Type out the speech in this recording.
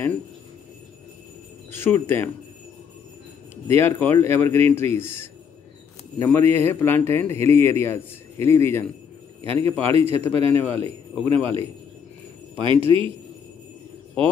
And shoot them. They are called evergreen trees. Number ये है plant and hilly areas, hilly region, यानी कि पहाड़ी क्षेत्र पर रहने वाले, उगने वाले। Pine tree.